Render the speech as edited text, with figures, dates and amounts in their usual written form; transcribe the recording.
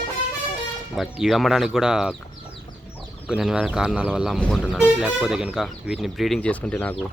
But ఇవి అమ్మడానికి కూడా కొన్ని అనివార్య కారణాల వల్ల అమ్ముకుంటున్నాను. లేకపోతే కనుక వీటిని బ్రీడింగ్ చేసుకుంటే నాకు.